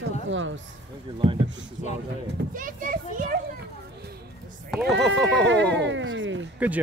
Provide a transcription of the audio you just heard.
So close. I think you're lined up just as well as I am. Whoa! Yay! Good job.